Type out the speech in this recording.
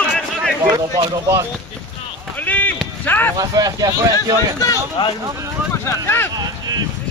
Oppak, oppak, oppak. Even werken, even werken, jongen.